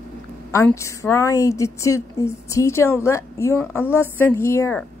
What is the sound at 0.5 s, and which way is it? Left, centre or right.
Speech, centre.